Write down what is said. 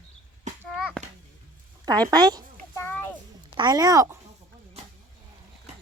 ตายไป ตายแล้ว